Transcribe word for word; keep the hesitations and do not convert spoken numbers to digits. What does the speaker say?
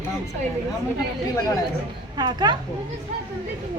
हा का?